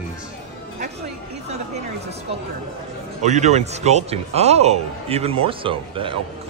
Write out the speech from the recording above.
Actually, he's not a painter, he's a sculptor. Oh, you're doing sculpting. Oh, even more so. That, oh.